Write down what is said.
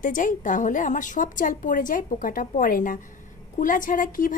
যাই তাহলে আমার সব চাল পড়ে যায়, পোকাটা পড়ে না। কুলা ছাড়া কীভাবে।